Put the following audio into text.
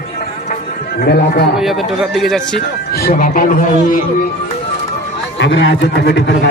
मेला का। ভাইয়াদের ডেরার দিকে যাচ্ছি। समापन हुई। আমরা আজ কমিটি।